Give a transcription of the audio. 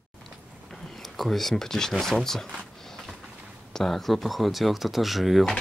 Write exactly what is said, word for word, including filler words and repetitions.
Какое симпатичное солнце. Так, тут, походу дела, кто-то жил.